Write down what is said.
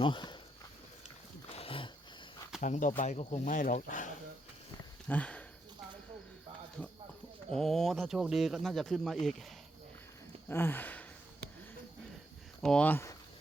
เนาะ ครั้งต่อไปก็คงไม่หรอก ฮะ โอ้ถ้าโชคดีก็น่าจะขึ้นมาอีก อ๋อ